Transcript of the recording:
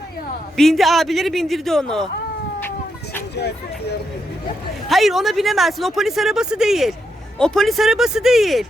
Bindi, abileri bindirdi onu. Hayır, ona binemezsin. O polis arabası değil. O polis arabası değil.